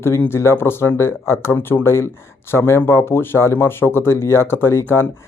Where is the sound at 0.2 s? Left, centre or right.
Left.